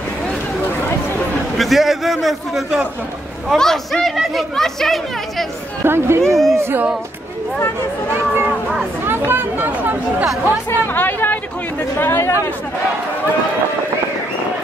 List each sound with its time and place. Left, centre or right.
1.6 s speech: centre
5.9 s speech: right
6.2 s speech: centre
6.5 s speech: right
9.0 s speech: right
10.4 s speech: left